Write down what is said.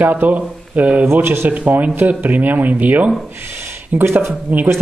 Voce set point, premiamo invio. In questa